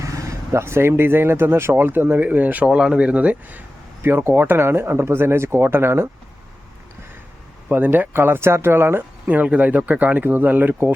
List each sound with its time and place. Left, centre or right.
0.0 s speech: right
4.0 s speech: right
7.7 s speech: right
9.2 s speech: right